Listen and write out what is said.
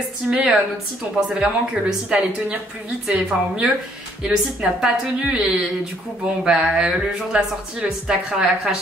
Estimé notre site, on pensait vraiment que le site allait tenir plus vite et enfin mieux, et le site n'a pas tenu et du coup bon bah le jour de la sortie le site a crashé.